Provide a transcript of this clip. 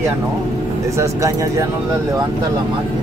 Ya no, esas cañas ya no las levanta la máquina.